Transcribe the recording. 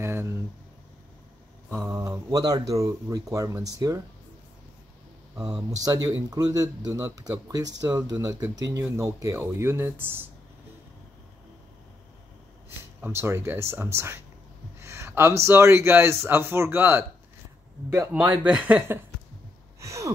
And what are the requirements here? Mustadio included, do not pick up crystal, do not continue, no KO units. I'm sorry guys, I'm sorry. I'm sorry guys, I forgot. My bad.